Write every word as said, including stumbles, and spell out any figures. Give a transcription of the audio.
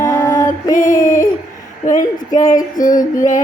Happy when skies.